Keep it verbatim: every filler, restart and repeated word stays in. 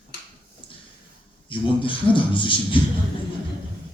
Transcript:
유머인데 하나도 안 웃으시네요.